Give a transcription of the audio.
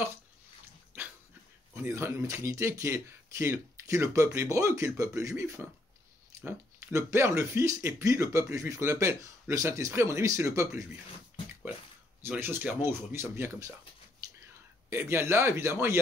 On est dans une Trinité qui est le peuple hébreu, qui est le peuple juif. Hein. Le Père, le Fils, et puis le peuple juif. Ce qu'on appelle le Saint-Esprit, à mon avis, c'est le peuple juif. Voilà. Disons les choses clairement aujourd'hui, ça me vient comme ça. Eh bien là, évidemment, il y